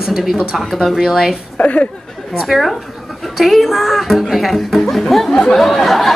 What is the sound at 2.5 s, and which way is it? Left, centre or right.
A woman's voice, centre.